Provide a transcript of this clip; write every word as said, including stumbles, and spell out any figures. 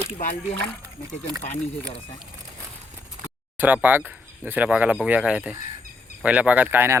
ती बालदी हान, मग त्याच्यात पाणी घे जरासा. दुसरा पाग, दुसऱ्या पागाला बघूया काय येते. पहिल्या पागात काय नाही.